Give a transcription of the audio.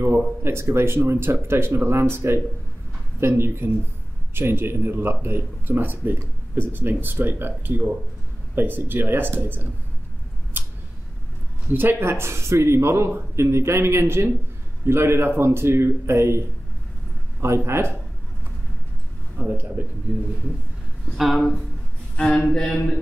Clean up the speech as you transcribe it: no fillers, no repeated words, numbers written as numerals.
Your excavation or interpretation of a landscape, then you can change it and it'll update automatically because it's linked straight back to your basic GIS data. You take that 3D model in the gaming engine, you load it up onto a iPad, other tablet computer, and then